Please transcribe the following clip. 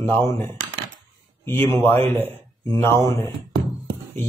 Noun है। ये mobile है, नाउन है।